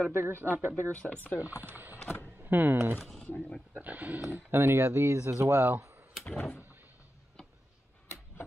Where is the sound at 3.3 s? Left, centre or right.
Centre.